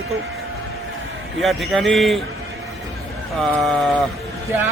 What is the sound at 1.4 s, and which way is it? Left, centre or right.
Speech, centre.